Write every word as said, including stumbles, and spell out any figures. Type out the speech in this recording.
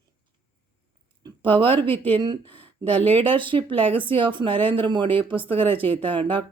Power Within: The Leadership Legacy of Narendra Modi పుస్తక రచయిత.